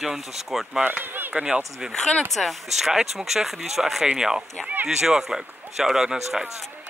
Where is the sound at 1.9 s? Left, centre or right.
Centre.